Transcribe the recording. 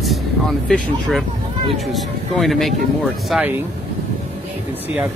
On the fishing trip, which was going to make it more exciting. You can see I've